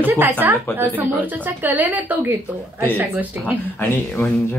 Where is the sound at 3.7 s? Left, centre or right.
Left.